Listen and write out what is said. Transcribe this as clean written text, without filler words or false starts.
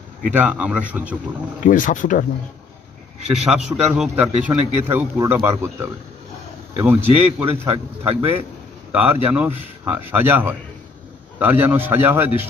এটা আমরা সহ্য করব না। কি বলছে, সাফ শুটার? সে সাপ শুটার হোক, তার পেছনে কে থাকুক, পুরোটা বার করতে হবে এবং যে করে থাকবে তার যেন সাজা হয়, তার যেন সাজা হয়। দৃষ্টান্ত।